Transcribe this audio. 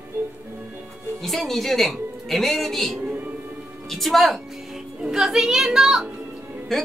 2020年 MLB1 万 5000円の。